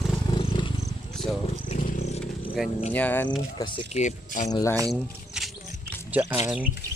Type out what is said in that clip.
So, ganyan kasikip ang line dyan.